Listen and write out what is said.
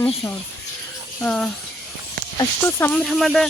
ನೋಡು, ಅಷ್ಟು ಸಂಭ್ರಮದ.